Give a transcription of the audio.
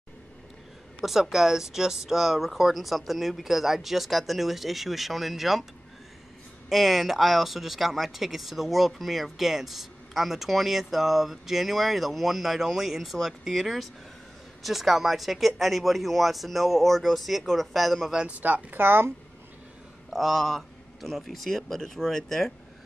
What's up, guys? Just recording something new because I just got the newest issue of Shonen Jump. And I also just got my tickets to the world premiere of Gantz on the 20th of January, the one night only in select theaters. Just got my ticket. Anybody who wants to know or go see it, go to fathomevents.com. Don't know if you see it, but it's right there.